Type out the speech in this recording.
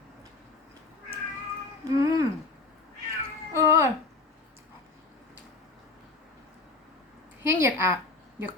เออ แฮงอยาก